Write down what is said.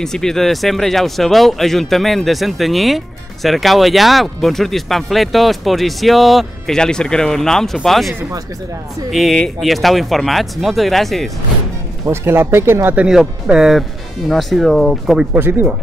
Principis de desembre, ja ho sabeu, Ajuntament de Santanyí, cercau allà, bon surtis pamfleto, exposició, que ja li cercareu el nom, supòs. Sí, supòs que serà. Sí. I esteu informats. Moltes gràcies. Pues que la Peque no ha sido COVID positivo.